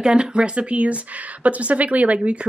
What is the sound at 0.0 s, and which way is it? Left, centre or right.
Speech, right.